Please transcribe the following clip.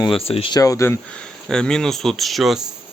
І ще один мінус тут, що.